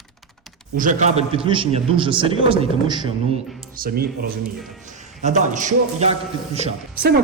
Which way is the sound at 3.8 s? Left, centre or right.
Right.